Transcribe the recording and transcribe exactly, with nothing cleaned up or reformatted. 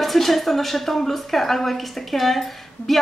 Bardzo często noszę tą bluzkę albo jakieś takie białe.